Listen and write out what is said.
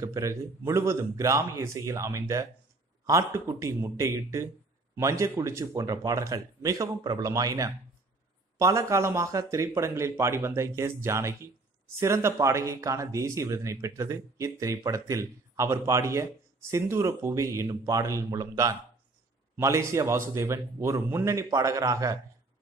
பிறகு முழுவதும் கிராமிய இசையில் அமைந்த ஆட்டுக்குட்டி முட்டையிட்டு, மஞ்சக்குளிச்சு போன்ற பாடல்கள் மிகவும் பிரபலமாயின. பல காலமாக திரைப்படங்களில் பாடி வந்த எஸ் ஜானகி சிறந்த பாடகிக்கான தேசிய விருதினை பெற்றது இத்திரைப்படத்தில் அவர் பாடிய செந்தூர பூவே என்னும் பாடலின் மூலம்தான். மலேசியா வாசுதேவன் ஒரு முன்னணி பாடகராக.